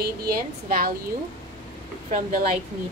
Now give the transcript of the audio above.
Radiance value from the light meter.